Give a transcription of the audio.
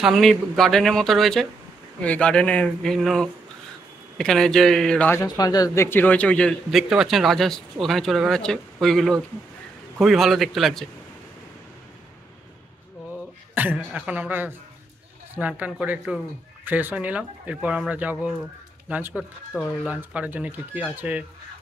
সামনেই গার্ডেনের মতো রয়েছে, ওই গার্ডেনে বিভিন্ন এখানে যে রাজহাঁস ফাজহাঁস দেখছি রয়েছে, ওই যে দেখতে পাচ্ছেন রাজহাঁস ওখানে চলে বেড়াচ্ছে, ওইগুলো খুবই ভালো দেখতে লাগছে। তো এখন আমরা স্নান টান করে একটু ফ্রেশ হয়ে নিলাম, এরপর আমরা যাব লাঞ্চ করতে। তো লাঞ্চ করার জন্য কী কী আছে।